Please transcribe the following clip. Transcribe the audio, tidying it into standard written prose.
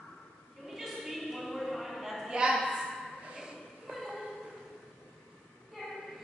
Can we just squeak one more time and that's it? Yes. Okay. Come on, Ellie. Here.